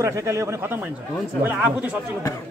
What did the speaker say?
ठेक्का लियो भने खतम भइन्छ। पहिला आफू चाहिँ सचिनु पर्यो।